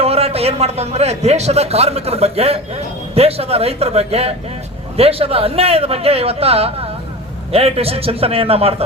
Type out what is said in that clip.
ಹೋರಾಟ ಏನ್ ಮಾಡ್ತಂದ್ರೆ ದೇಶದ ಕಾರ್ಮಿಕರ ಬಗ್ಗೆ, ದೇಶದ ರೈತರ ಬಗ್ಗೆ, ದೇಶದ ಅನ್ಯಾಯದ ಬಗ್ಗೆ ಇವತ್ತ AITC ಚಿಂತನೆಯನ್ನ ಮಾಡ್ತದೆ.